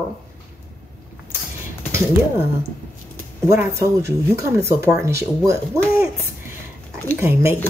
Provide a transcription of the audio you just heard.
Yeah. What I told you, you come into a partnership. What? You can't make the